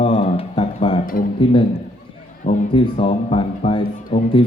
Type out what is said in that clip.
ก็ตักบาตรองค์ที่หนึ่ง องค์ที่สองผ่านไป องค์ที่